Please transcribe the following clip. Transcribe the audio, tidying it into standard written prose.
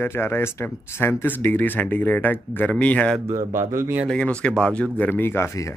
चल रहा है इस time 37 degree centigrade है, गर्मी है, बादल भी है, लेकिन उसके बावजूद गर्मी काफ़ी है।